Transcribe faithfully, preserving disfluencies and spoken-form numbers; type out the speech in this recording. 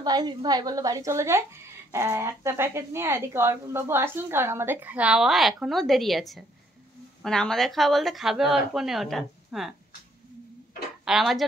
ভাই ভাই বললো বাড়ি চলে যায়, একটা প্যাকেট নিয়ে। এদিকে অর্পণ বাবু আসলেন, কারণ আমাদের খাওয়া এখনো দেরি আছে। মানে আমাদের খাওয়া বলতে খাবে অর্পণে ওটা, হ্যাঁ। আর আমার জন্য।